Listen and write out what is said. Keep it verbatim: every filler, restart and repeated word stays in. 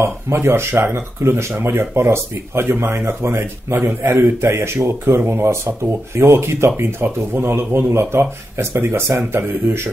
A magyarságnak, különösen a magyar paraszti hagyománynak van egy nagyon erőteljes, jól körvonalazható, jól kitapintható vonal, vonulata, ez pedig a szentelő hősök.